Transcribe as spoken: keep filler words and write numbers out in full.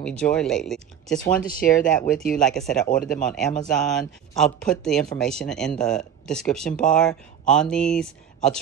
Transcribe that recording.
Me joy lately. Just wanted to share that with you. Like I said, I ordered them on Amazon. I'll put the information in the description bar on these. I'll